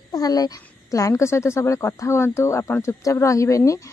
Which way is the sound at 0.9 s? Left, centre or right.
Left.